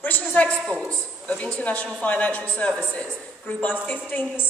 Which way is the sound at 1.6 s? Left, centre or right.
Left.